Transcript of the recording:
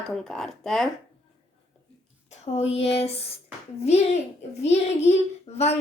Taką kartę. To jest Virgil van.